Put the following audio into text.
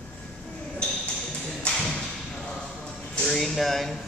39.